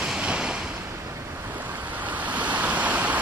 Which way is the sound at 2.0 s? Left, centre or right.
Right.